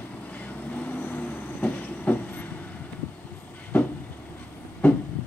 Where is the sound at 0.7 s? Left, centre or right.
Left.